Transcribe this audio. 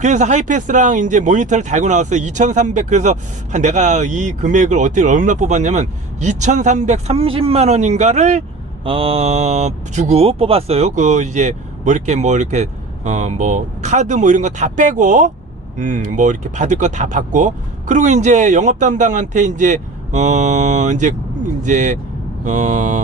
그래서 하이패스랑 이제 모니터를 달고 나왔어요. 2300. 그래서 한 내가 이 금액을 어떻게 얼마 뽑았냐면 2330만 원인가를 주고 뽑았어요. 그 이제 뭐 이렇게 뭐 카드 뭐 이런 거 다 빼고 뭐 이렇게 받을 거 다 받고, 그리고 이제 영업 담당한테 이제.